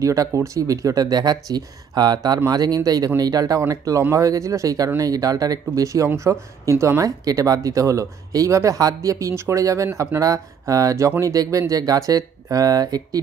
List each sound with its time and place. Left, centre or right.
0.0 s speech: right